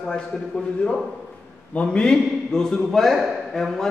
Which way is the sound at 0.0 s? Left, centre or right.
Centre.